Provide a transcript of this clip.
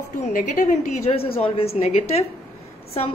Of two negative integers is always negative. Sum